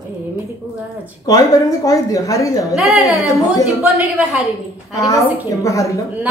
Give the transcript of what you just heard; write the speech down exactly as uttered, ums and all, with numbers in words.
ଏମିତି କୋଉ ଗାଁ ଅଛି? କହିପାରିବୁନି, କହିଦିଅ, ହାରିଯାଅ। ନା ନା ନା, ମୁଁ ଜୀବନରେ କେବେ ହାରିନି, ହାରିବା ଶିଖିନି। ଆଉ କେବେ ହାରିଲ?